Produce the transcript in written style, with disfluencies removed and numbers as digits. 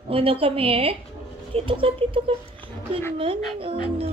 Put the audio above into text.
Uno, come here. Dito ka, dito ka. Good morning, Uno.